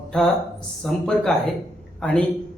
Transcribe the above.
मोठा संपर्क आहे आणि.